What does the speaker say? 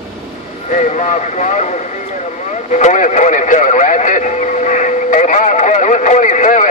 Hey, Mod Squad, we'll see you in a month. Who is 27, Ratchet? Hey, Mod Squad, who's 27?